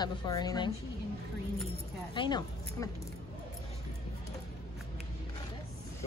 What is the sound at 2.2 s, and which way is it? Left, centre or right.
Speech, centre.